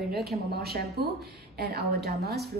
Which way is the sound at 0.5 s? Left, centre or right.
Right.